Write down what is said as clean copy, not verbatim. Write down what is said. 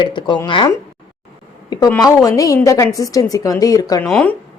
எடுத்துக்கோங்க. இப்போ மாவு வந்து இந்த கன்சிஸ்டன்சிக்கு வந்து இருக்கணும்.